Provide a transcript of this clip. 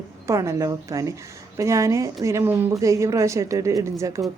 എളുപ്പമാണല്ലോ വെക്കാൻ. അപ്പോൾ ഞാൻ ഇതിന് മുമ്പ് കഴിഞ്ഞ പ്രാവശ്യമായിട്ടൊരു ഇടിഞ്ചക്ക.